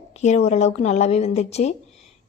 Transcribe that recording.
கீரை ஓரளவுக்கு நல்லாவே வெந்துடுச்சு.